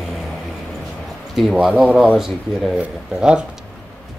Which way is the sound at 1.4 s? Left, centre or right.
Centre.